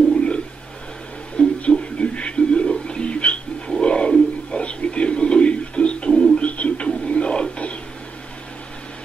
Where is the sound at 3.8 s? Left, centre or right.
Left.